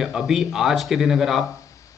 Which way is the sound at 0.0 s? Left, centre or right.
Centre.